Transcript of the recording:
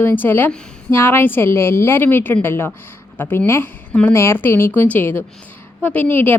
വെച്ചാൽ ഞായറാഴ്ച അല്ലേ, എല്ലാവരും വീട്ടിലുണ്ടല്ലോ. അപ്പോൾ പിന്നെ നമ്മൾ നേരത്തെ എണീക്കുകയും ചെയ്തു. അപ്പോൾ പിന്നെ.